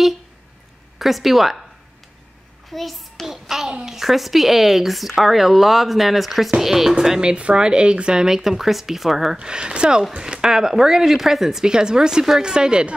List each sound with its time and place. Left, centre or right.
0.9 s speech: centre
2.7 s child singing: centre
3.8 s speech: centre
9.4 s speech: centre